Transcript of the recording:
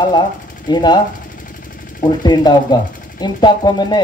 Ina ulti inda uga. Imta ko mene.